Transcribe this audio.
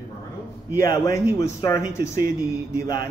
Yeah, when he was starting to say the land.